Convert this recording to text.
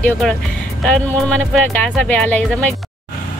ভিডিঅ' কৰক, কাৰণ মোৰ মানে পূৰা গা চা বেয়া লাগিছে। মই।